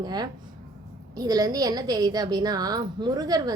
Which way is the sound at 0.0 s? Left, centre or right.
Centre.